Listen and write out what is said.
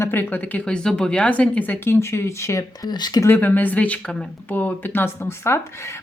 Наприклад, якихось зобов'язань і закінчуючи шкідливими звичками. По 15 сад.